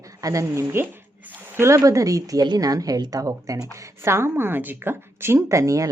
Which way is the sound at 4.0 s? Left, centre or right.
Right.